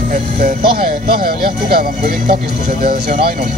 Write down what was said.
Et tahe oli jah tugevam kui kõik takistused ja see on ainult.